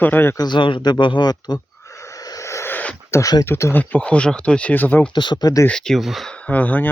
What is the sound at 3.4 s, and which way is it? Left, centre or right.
Speech, left.